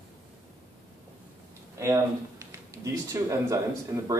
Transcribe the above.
And these two enzymes in the brain